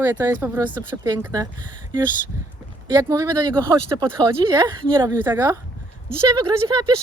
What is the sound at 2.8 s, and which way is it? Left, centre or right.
Speech, centre.